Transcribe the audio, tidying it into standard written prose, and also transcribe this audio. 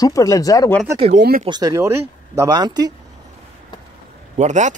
Super leggero, guardate che gomme posteriori davanti, guardate.